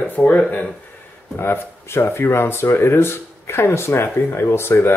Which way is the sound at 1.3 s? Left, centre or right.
Left.